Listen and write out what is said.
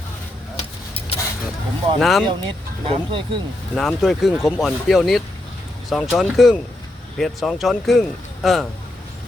ผมอ่อน น้ำ เปรี้ยวนิด น้ำถ้วยครึ่ง น้ำถ้วยครึ่งขมอ่อนเปรี้ยวนิด2ช้อนครึ่ง เผ็ด2ช้อนครึ่งเออ